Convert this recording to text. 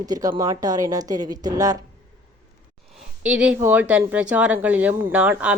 மாட்டார் என தெரிவித்துள்ளார். இதேபோல் தன் பிரச்சாரங்களிலும் நான்.